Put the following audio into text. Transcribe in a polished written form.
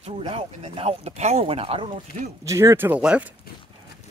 Threw it out, and then now the power went out. I don't know what to do. Did you hear it to the left?